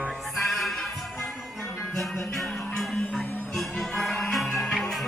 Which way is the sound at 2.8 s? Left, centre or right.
Centre.